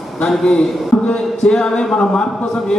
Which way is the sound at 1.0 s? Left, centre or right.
Left.